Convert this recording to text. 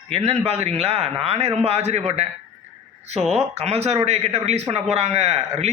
என்னன்னு பார்க்குறீங்களா? நானே ரொம்ப ஆச்சரியப்பட்டேன். ஸோ கமல் சாருடைய கெட்டப் ரிலீஸ் பண்ண போகிறாங்க. ரிலீஸ்.